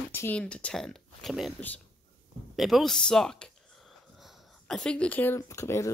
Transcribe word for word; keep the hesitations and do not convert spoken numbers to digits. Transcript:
nineteen to ten, Commanders. They both suck. I think the Commanders.